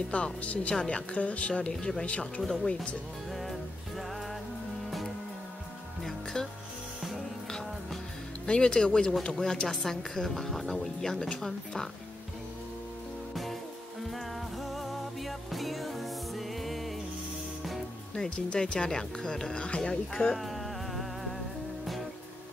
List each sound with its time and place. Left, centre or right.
0.1 s a woman's voice: left
1.6 s a woman's voice: centre
3.3 s music: centre
6.0 s music: centre
7.0 s music: centre
7.4 s music: centre
8.5 s a woman's voice: centre
13.3 s music: centre
18.1 s speech: centre
20.3 s music: centre